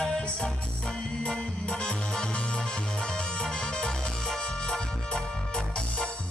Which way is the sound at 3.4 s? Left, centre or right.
Centre.